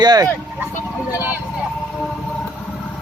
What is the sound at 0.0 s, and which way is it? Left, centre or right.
Speech, right.